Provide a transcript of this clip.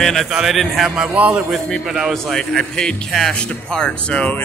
And I thought I didn't have my wallet with me, but I was like, I paid cash to park, so